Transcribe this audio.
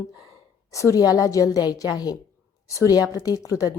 सूर्याला जल द्यायचे आहे. सूर्याप्रती कृतज्ञ.